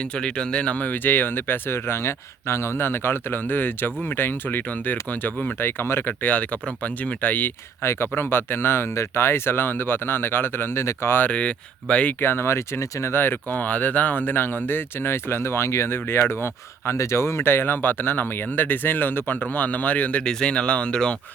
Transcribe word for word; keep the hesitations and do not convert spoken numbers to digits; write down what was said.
சொல்லிட்டு வந்து நம்ம விஜயை வந்து பேச விடுறாங்க. நாங்கள் வந்து அந்த காலத்தில் வந்து ஜவ்வு மிட்டாயின்னு சொல்லிட்டு வந்து இருக்கோம். ஜவ்வு மிட்டாய், கமர்கட்டு, அதுக்கப்புறம் பஞ்சு மிட்டாய், அதுக்கப்புறம் பார்த்தோன்னா இந்த டாய்ஸ் எல்லாம் வந்து பார்த்தோன்னா அந்த காலத்தில் வந்து இந்த காரு, பைக்கு அந்த மாதிரி சின்ன சின்னதாக இருக்கும். அதை தான் வந்து நாங்கள் வந்து சின்ன வயசில் வந்து வாங்கி வந்து விளையாடுவோம். அந்த ஜவ்வு மிட்டாயெல்லாம் பார்த்தோன்னா நம்ம எந்த டிசைனில் வந்து பண்ணுறோமோ அந்த மாதிரி வந்து டிசைன் எல்லாம் வந்துடும்.